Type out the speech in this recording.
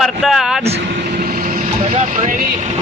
आज.